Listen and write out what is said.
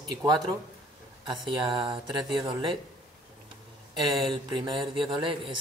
Y 4 hacia tres diodos LED. El primer diodo LED es